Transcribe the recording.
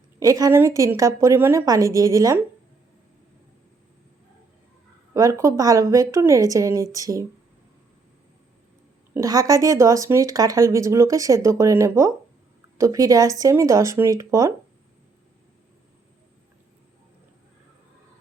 এখানে আমি 3 কাপ পরিমাণে পানি দিয়ে দিলাম। এবার খুব ভালোভাবে একটু নেড়ে চেড়ে নিচ্ছি। ঢাকা দিয়ে 10 মিনিট কাঁঠাল বীজগুলোকে সেদ্ধ করে নেব। তো ফিরে আসছি আমি 10 মিনিট পর।